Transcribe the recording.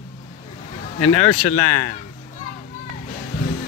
And Ursuline.